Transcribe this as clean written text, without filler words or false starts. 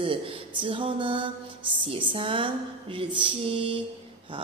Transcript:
之后呢，写上日期。好。